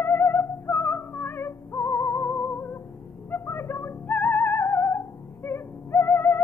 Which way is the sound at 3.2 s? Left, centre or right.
Left.